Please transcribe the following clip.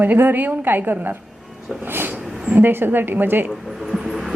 म्हणजे घरी येऊन काय करणार देशासाठी म्हणजे.